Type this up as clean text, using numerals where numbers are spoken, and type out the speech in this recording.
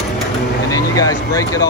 And then you guys break it all.